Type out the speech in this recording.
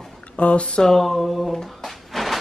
Also,